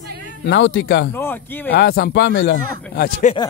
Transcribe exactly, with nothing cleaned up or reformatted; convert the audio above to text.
Náutica. No, aquí ve. Ah, San Pamela. No, ah,